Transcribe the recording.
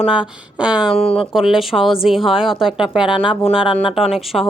ভুনা করলে সহজেই হয়, অত একটা প্যারা না, ভুনা রান্নাটা অনেক সহজ।